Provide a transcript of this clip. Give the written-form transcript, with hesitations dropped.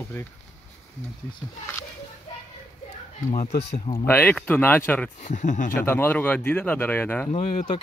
Reik. Matysiu. Matosi. O, Eik tu, načar. Čia tą nuotrauką didelę darai, ne? Nu, tokia.